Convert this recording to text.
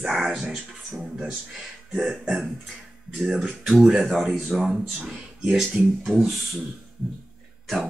Paisagens profundas, de abertura de horizontes, e este impulso tão